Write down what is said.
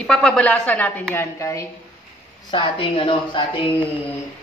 Ipapabalasa natin yan kay sa ating ano, sa ating